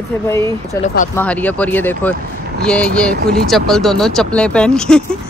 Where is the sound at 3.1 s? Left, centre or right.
Right.